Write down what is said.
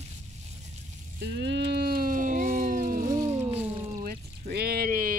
Ooh, it's pretty.